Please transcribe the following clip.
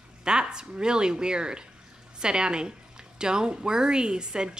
That's really weird, said Annie. Don't worry, said